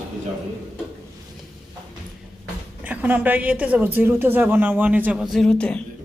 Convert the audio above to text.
এখন আমরা ইয়েতে যাব, জিরোতে যাব না ওয়ানে যাব? জিরোতে।